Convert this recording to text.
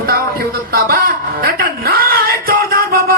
पोटावर ठेवतो ताबा, त्याच्या नाव आहे जोरदार बाबा.